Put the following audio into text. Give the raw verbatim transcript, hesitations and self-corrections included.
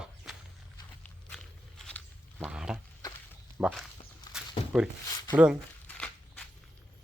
വാടാ, വാ, പോര്, ഇവിടെ വന്ന്.